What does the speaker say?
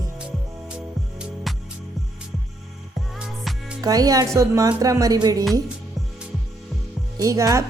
ಕೈ ಆಡಿಸೋದು ಮಾತ್ರ ಮರಿಬೇಡಿ. ಈಗ.